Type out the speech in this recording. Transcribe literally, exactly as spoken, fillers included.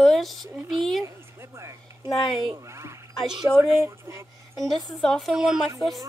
First V, and I, I showed it, and this is also one of my first.